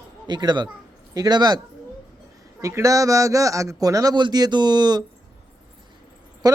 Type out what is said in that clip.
इकडे बघ, इकडे बघ, इकडं बघ. अगं, कोणाला बोलतीये तू?